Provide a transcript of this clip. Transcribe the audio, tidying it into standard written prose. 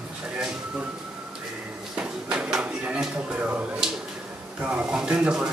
Salió ahí. No quiero mentir en esto, pero contento por